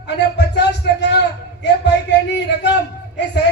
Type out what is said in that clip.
અને 50% એ પૈકીની રકમ એ.